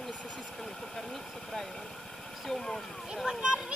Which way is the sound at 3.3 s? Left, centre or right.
Right.